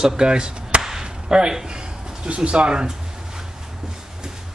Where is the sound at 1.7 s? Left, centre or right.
Right.